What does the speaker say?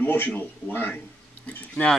Emotional line. Now,